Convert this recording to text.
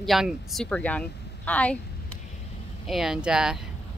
Young, super young. Hi. And